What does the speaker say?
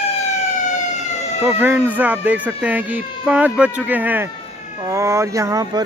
तो फ्रेंड्स आप देख सकते हैं कि 5 बज चुके हैं और यहाँ पर।